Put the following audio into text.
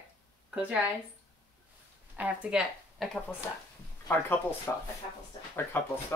Close your eyes. I have to get a couple stuff. A couple stuff. A couple stuff. A couple stuff.